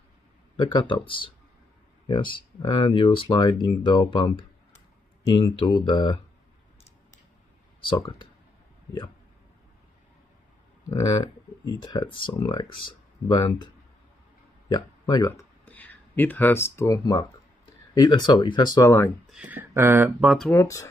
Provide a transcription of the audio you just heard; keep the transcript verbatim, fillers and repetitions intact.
the cutouts. Yes, and you sliding the op amp into the socket. Yeah. Uh, it had some legs bent. Yeah, like that. It has to mark. It, uh, sorry, it has to align. Uh, but what